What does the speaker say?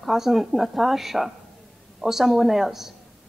Cousin Natasha or someone else.